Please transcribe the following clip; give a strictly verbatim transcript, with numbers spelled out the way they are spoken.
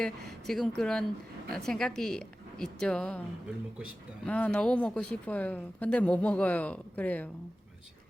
지금 그런 생각이 있죠. 물 먹고 싶다. 아, 너무 먹고 싶어요. 근데 못 먹어요. 그래요. 맞아.